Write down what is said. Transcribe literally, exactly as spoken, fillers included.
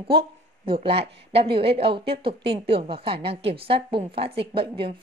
Quốc. Ngược lại, W H O tiếp tục tin tưởng vào khả năng kiểm soát bùng phát dịch bệnh viêm.